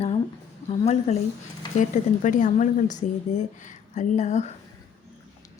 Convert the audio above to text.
நாம் அமல்களை கேட்டதன்படி அமல்கள் செய்து அல்லாஹ்.